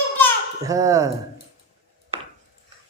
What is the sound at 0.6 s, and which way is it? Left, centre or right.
Speech, centre.